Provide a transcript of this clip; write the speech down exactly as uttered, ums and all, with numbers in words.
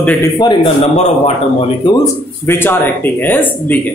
They differ in the number of water molecules which are acting as ligand.